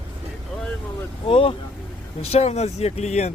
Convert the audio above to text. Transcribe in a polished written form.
Ой, молодці. О, ще в нас є клієнт.